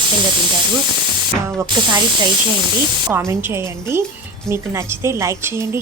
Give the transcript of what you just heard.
ఇష్టంగా తింటారు. ఒక్కసారి ట్రై చేయండి, కామెంట్ చేయండి. మీకు నచ్చితే లైక్ చేయండి.